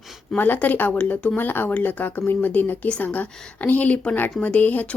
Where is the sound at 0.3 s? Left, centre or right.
Left.